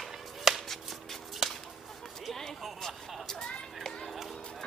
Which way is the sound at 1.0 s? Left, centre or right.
Centre.